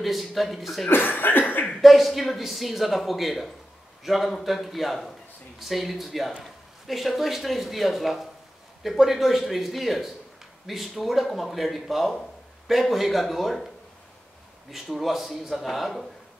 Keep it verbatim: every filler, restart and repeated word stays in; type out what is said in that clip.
Desse tanque de cem litros. dez quilos de cinza da fogueira. Joga no tanque de água. cem litros de água. Deixa dois, três dias lá. Depois de dois, três dias, mistura com uma colher de pau, pega o regador, misturou a cinza na água,